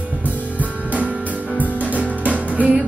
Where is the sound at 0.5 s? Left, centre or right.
Right.